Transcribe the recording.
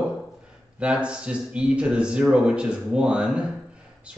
That's just e to the 0, which is 1. So